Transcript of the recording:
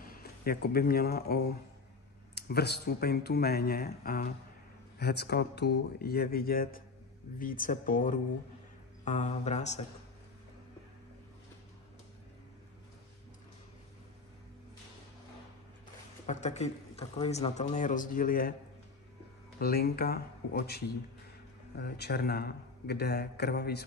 Jakoby měla o vrstvu paintu méně a v headsculptu je vidět více pórů a vrásek. Pak taky takový znatelný rozdíl je linka u očí černá, kde krvavý.